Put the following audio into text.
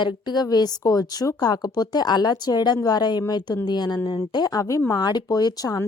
డైరెక్ట్గా వేసుకోవచ్చు. కాకపోతే అలా చేయడం ద్వారా ఏమవుతుంది అని అంటే అవి మాడిపోయే ఛాన్స్.